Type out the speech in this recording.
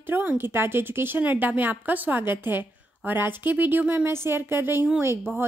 मित्रों, अंकिताज एजुकेशन अड्डा में आपका स्वागत है। और आज के वीडियो में मैं शेयर कर रही हूँ एक बहुत